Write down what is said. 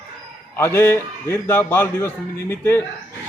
આજે વીર બાલ દિવસ નિમિત્તે.